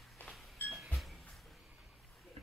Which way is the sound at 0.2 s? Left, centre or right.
Left.